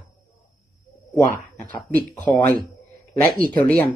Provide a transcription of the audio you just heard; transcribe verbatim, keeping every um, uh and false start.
กว่านะครับ Bitcoin และ Ethereum.